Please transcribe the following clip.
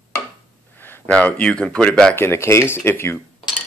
Now you can put it back in the case if you.